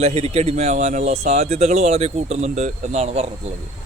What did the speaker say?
ലഹരിക്കടിമയാവാനുള്ള സാധ്യതകൾ വളരെ കൂട്ടുന്നുണ്ട് എന്നാണ് പറഞ്ഞിട്ടുള്ളത്.